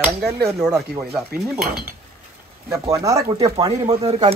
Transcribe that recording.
ഇളങ്കല്ലിൽ ഒരു ലോഡ് ഇറക്കിക്കോളി. ഇതാ പിന്നെയും പോകും. എന്റെ പൊന്നാര കുട്ടിയെ പണി വരുമ്പോ ഒരു കല്ല്.